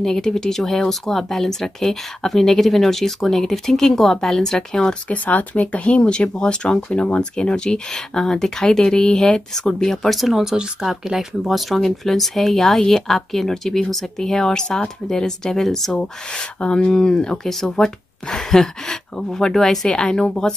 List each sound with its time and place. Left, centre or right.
0.0 s speech: centre
5.1 s speech: left; by 10.1 s centre
10.1 s speech: centre
16.0 s speech: centre
20.0 s speech: centre